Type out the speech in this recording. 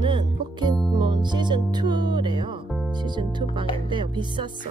포켓몬 시즌2래요. 시즌2 빵인데 비쌌어.